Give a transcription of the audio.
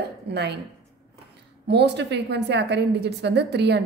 9. Most frequency occurring digits வந்து 3 and.